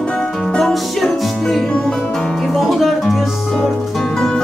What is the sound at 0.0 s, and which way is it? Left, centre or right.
Music, centre.